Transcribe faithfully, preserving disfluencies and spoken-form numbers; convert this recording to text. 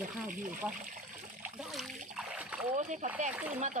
ข้าวดีกว่า โอ้ที่เขาแตกตื่นมาต